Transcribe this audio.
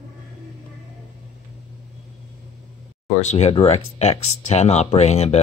Of course, we have DirectX 10 operating about